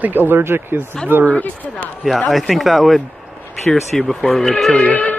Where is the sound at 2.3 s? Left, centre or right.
Centre.